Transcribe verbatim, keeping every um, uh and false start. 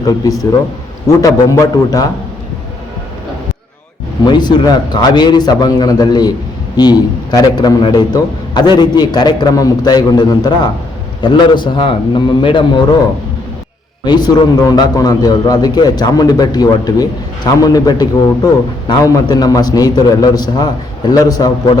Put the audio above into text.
ಕಲ್ಪಿಸಿದ್ರು. ಊಟ ಬೊಂಬಾಟ್ ಊಟ. ಮೈಸೂರಿನ ಕಾವೇರಿ ಸಭಾಂಗಣದಲ್ಲಿ ಈ ಕಾರ್ಯಕ್ರಮ ನಡೆಯಿತು. ಅದೇ ರೀತಿ ಕಾರ್ಯಕ್ರಮ ಮುಕ್ತಾಯಗೊಂಡ ನಂತರ ಎಲ್ಲರೂ ಸಹ ನಮ್ಮ ಮೇಡಮ್ ಅವರು ಮೈಸೂರು ಒಂದು ರೌಂಡ್ ಹಾಕೋಣ ಅಂತ ಹೇಳಿದ್ರು. ಅದಕ್ಕೆ ಚಾಮುಂಡಿ ಬೆಟ್ಟಕ್ಕೆ ಹೊರಟ್ವಿ. ಚಾಮುಂಡಿ ಬೆಟ್ಟಕ್ಕೆ ಹೋಗ್ಬಿಟ್ಟು ನಾವು ಮತ್ತು ನಮ್ಮ ಸ್ನೇಹಿತರು ಎಲ್ಲರೂ ಸಹ ಎಲ್ಲರೂ ಸಹ ಫೋಟೋ.